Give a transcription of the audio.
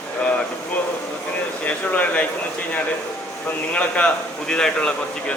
Big ബോസിന് ശേഷമുള്ള life എന്ന് വെച്ച് കഴിഞ്ഞാൽ ഇപ്പം നിങ്ങളൊക്കെ പുതിയതായിട്ടുള്ള കുറച്ച്.